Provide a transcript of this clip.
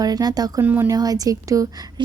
না, তখন মনে হয় যে একটু।